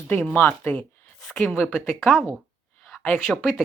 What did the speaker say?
Мати з ким випити каву, а якщо пити.